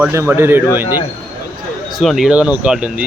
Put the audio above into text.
క్వాలిటీని బట్టి రేటు పోయింది. చూడండి, ఈడగానే ఒక క్వాలిటీ ఉంది.